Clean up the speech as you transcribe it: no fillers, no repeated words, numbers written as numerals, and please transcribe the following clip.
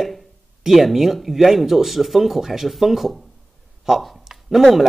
点名元宇宙是风口还是风口。好，那么我们来。